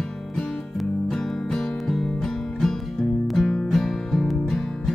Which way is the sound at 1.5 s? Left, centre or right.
Centre.